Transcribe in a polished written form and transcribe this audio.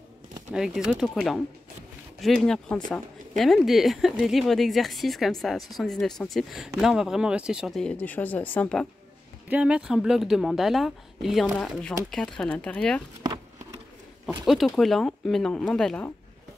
Avec des autocollants. Je vais venir prendre ça. Il y a même des livres d'exercices comme ça, à 79 centimes. Là, on va vraiment rester sur des choses sympas. Je vais mettre un bloc de mandala. Il y en a 24 à l'intérieur. Donc, autocollant, maintenant mandala.